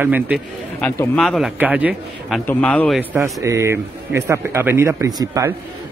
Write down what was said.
Realmente han tomado la calle, han tomado esta avenida principal.